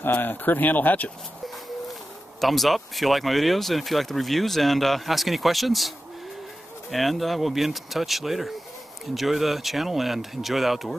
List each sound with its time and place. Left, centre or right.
0.0 s speech: left
2.4 s speech: centre